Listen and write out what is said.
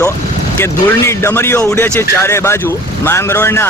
કે ધૂળની ડમરીઓ ઉડે છે ચારે બાજુ. માંગરોળના.